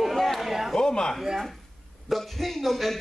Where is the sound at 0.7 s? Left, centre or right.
Centre.